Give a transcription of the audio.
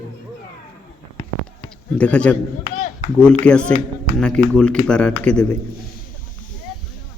দেখা যাক গোল কি আসে নাকি গোলকিপার আটকে দেবে।